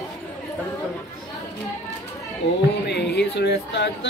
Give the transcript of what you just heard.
ओम एहि सूर्यस्तात।